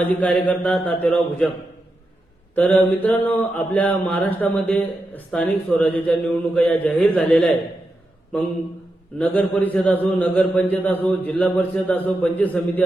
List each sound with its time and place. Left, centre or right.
0.0 s speech: centre
2.6 s speech: centre
9.1 s speech: centre